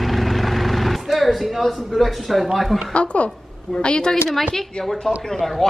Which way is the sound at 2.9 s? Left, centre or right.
Left.